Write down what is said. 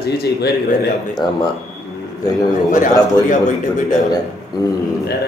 சிகிச்சைக்கு போயிருக்கிறாரு. ஆமாம், ஒவ்வொருத்தராக போயிட்டு போயிட்டு இருக்காங்க. வேற.